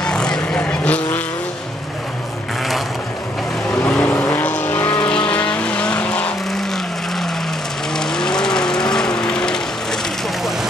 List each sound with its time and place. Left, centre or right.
0.0 s vehicle: centre
3.8 s vehicle: centre
7.9 s vehicle: centre